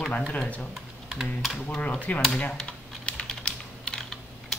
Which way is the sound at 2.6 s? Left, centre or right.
Centre.